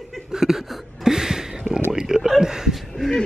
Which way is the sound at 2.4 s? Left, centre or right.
Centre.